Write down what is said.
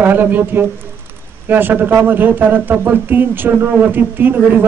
पाहायला मिळते. या षटकामध्ये त्यानं तब्बल 3 चेंडूंवरती 3 गडी.